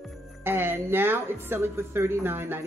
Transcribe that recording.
And now it's selling for $39.99.